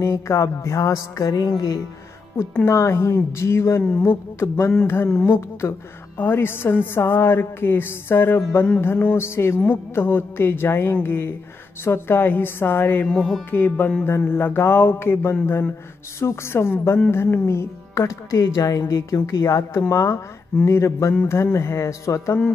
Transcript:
का अभ्यास करेंगे उतना ही जीवन मुक्त, बंधन मुक्त और इस संसार के सर्व बंधनों से मुक्त होते जाएंगे। स्वतः ही सारे मोह के बंधन, लगाव के बंधन, सूक्ष्म बंधन में कटते जाएंगे, क्योंकि आत्मा निर्बंधन है, स्वतंत्र।